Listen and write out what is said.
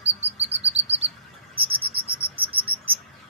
(no speech)